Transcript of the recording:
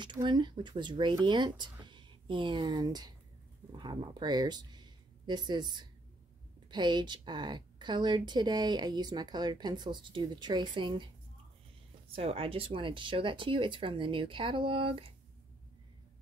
One, which was Radiant, and I'll have my prayers. This is the page I colored today. I used my colored pencils to do the tracing. So I just wanted to show that to you. It's from the new catalog.